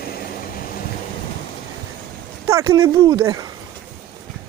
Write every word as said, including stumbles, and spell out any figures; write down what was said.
Так не буде.